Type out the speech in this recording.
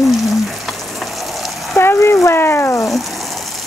Very well.